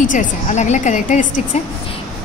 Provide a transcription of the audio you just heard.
Features हैं, अलग अलग करेक्टरिस्टिक्स हैं।